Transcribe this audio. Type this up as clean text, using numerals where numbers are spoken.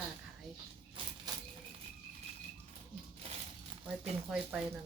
ขาย ค่อยเป็นค่อยไปนั่น